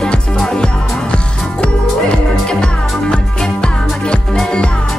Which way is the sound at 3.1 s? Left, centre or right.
Centre.